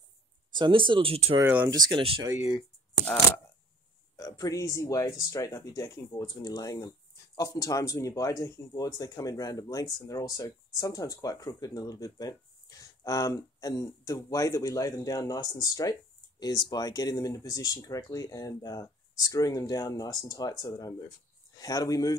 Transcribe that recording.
So in this little tutorial, I'm just going to show you a pretty easy way to straighten up your decking boards when you're laying them. Oftentimes when you buy decking boards, they come in random lengths and they're also sometimes quite crooked and a little bit bent. And the way that we lay them down nice and straight is by getting them into position correctly and screwing them down nice and tight so they don't move. How do we move